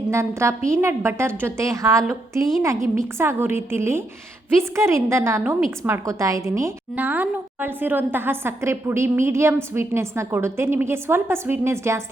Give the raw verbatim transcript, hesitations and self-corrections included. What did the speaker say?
ನಂತರ peanut butter ಜೊತೆ ಹಾಲು ಕ್ಲೀನಾಗಿ ಮಿಕ್ಸ್ ಆಗೋ ರೀತಿಲಿ ವಿಸ್ಕರಿಂದ ನಾನು ಮಿಕ್ಸ್ ಮಾಡ್ಕೋತಾ ಇದ್ದೀನಿ. ನಾನು ಬಳಸಿರುವಂತಹ ಸಕ್ಕರೆ ಪುಡಿ ಮೀಡಿಯಮ್ ಸ್ವೀಟ್ನೆಸ್ನ ಕೊಡುತ್ತೆ. ನಿಮಗೆ ಸ್ವಲ್ಪ ಸ್ವೀಟ್ನೆಸ್ ಜಾಸ್ತಿ.